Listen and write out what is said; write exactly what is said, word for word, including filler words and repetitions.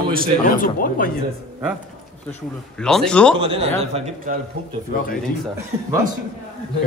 Lonzo Ball war hier. Ja? Auf der Schule. Lonzo? Guck mal, den an, der vergibt gerade Punkte für die Dings da. Was?